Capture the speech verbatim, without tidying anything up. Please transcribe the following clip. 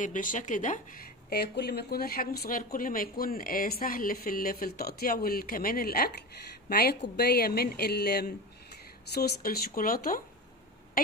بالشكل ده. كل ما يكون الحجم صغير كل ما يكون سهل في في التقطيع وكمان الأكل. معايا كوباية من صوص الشوكولاتة.